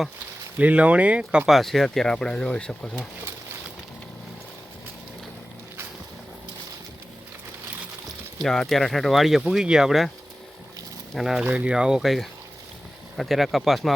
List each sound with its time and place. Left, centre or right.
0.6 s speech: centre
1.5 s speech: centre
8.4 s speech: centre
11.1 s speech: centre
11.4 s speech: centre